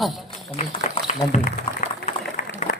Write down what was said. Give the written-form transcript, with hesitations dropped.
நன்றி.